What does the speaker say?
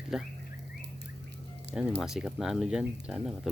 Yan, yung mga sikat na ano dyan. Sana matulungan.